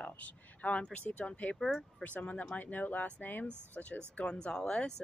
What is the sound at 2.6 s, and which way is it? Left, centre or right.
Speech, left.